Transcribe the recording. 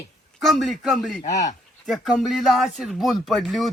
कंबळी कंबळी. हा. त्या कंबळीला अशीच बोल पडली होती.